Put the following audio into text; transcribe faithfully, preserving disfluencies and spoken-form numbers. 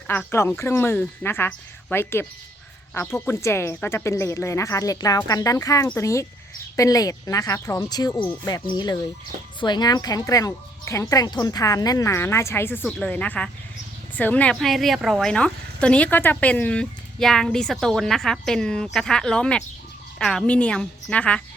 กล่องเครื่องมือนะคะ ไว้เก็บ พวกกุญแจก็จะเป็นเลสเลยนะคะ เหล็กราวกันด้านข้างตัวนี้เป็นเลสนะคะ พร้อมชื่ออู่แบบนี้เลย สวยงามแข็งแกร่งแข็งแกร่งทนทานแน่นหนาน่าใช้สุดๆเลยนะคะ เสริมแหนบให้เรียบร้อยเนาะตัวนี้ก็จะเป็นยางดีสโตนนะคะ เป็นกระทะล้อแม็ก มิเนียมนะคะ